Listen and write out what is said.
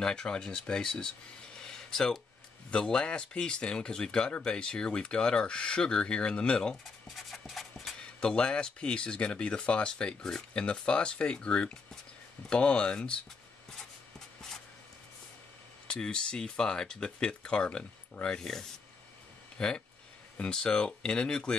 Nitrogenous bases. So the last piece then, because we've got our base here, we've got our sugar here in the middle, the last piece is going to be the phosphate group. And the phosphate group bonds to C5, to the fifth carbon right here. Okay? And so in a